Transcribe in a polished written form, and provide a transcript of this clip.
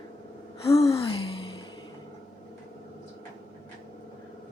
Ой.